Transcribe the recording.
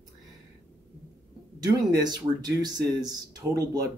Doing this reduces total blood